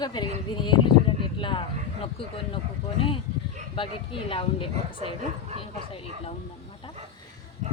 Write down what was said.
పెరిగింది. దీని ఏర్లు చూడండి ఎట్లా నొక్కుకొని నొక్కుకొని బకెట్కి ఇలా ఉండే ఒక సైడు, ఇంకో సైడ్ ఇట్లా ఉందన్నమాట.